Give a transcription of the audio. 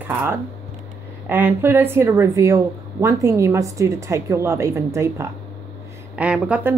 Card. And Pluto's here to reveal one thing you must do to take your love even deeper. And we've got the